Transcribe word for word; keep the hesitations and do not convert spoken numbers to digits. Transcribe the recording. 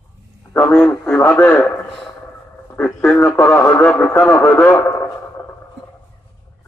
জমিন কিভাবে বিস্তীর্ণ করা হলো, বিছানো হলো।